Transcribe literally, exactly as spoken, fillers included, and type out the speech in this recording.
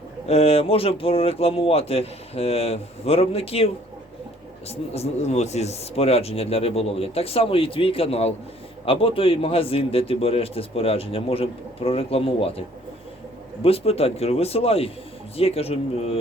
Е, можемо прорекламувати е, виробників с- з- ну, ці спорядження для риболовлі. Так само і твій канал, або той магазин, де ти береш те спорядження, можемо прорекламувати. Без питань, кажу, висилай, є, кажу, м,